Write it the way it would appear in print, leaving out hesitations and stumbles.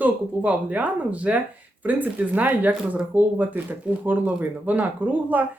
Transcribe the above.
Хто купував ліану, вже, в принципі, знає, як розраховувати таку горловину. Вона кругла.